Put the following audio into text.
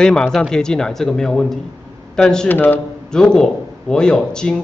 可以马上贴进来，这个没有问题。但是呢，如果我有经